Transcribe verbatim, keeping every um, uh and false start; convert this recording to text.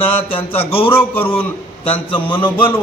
त्यांचा गौरव करून त्यांचं मनोबल.